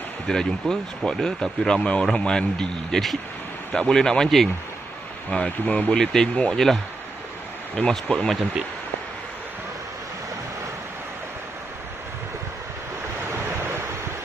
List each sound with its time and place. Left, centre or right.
0.3 s speech: centre
5.3 s speech: left
7.9 s speech: centre